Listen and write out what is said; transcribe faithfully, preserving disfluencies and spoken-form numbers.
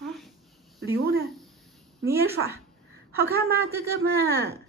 啊，溜呢？你也刷，好看吗，哥哥们？